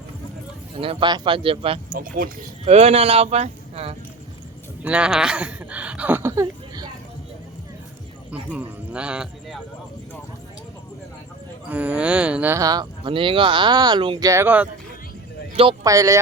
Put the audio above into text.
อันนี้ไป ไปเจ็บไป ขอบคุณ เออ นะ เราไป นะฮะ นะฮะ เออ นะครับ วันนี้ก็ลุงแกก็ยกไปแล้ว